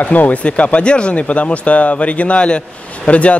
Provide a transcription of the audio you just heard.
Новый, слегка подержанный, потому что в оригинале радиатор.